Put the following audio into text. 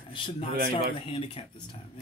I should not start with a handicap this time.